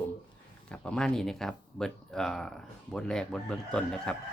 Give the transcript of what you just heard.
ครับประมาณนี้นะครับ บทแรกบทเบื้องต้นนะครับ